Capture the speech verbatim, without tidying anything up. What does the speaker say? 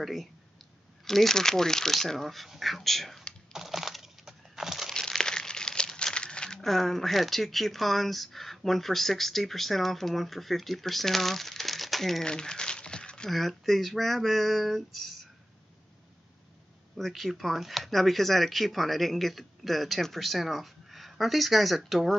Pretty. And these were forty percent off. Ouch. Um, I had two coupons, one for sixty percent off and one for fifty percent off. And I got these rabbits with a coupon. Now, because I had a coupon, I didn't get the, the ten percent off. Aren't these guys adorable?